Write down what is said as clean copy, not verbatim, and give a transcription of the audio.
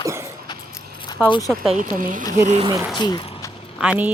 पाहू शकता इथं मी हिरवी मिरची आणि.